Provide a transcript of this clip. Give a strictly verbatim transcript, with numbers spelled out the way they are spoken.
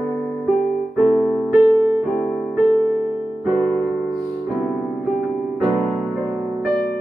(no speech)